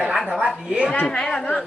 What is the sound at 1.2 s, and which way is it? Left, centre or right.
Speech, centre.